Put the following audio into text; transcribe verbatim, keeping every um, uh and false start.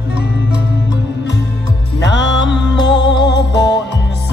Nam mô Bổn.